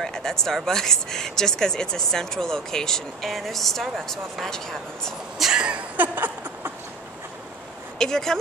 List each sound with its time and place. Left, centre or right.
0.0 s speech: centre
5.4 s speech: centre
5.9 s a sound: right
8.0 s speech: centre